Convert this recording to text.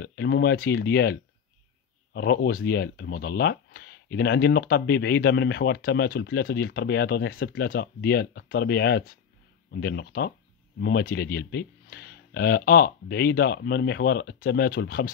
المماثل ديال الرؤوس ديال المضلع. إذا عندي النقطة B بعيدة من محور التماثل بثلاثة ديال التربيعات، غادي نحسب ثلاثة ديال التربيعات وندير نقطة المماثلة ديال B. A بعيدة من محور التماثل بخمسة.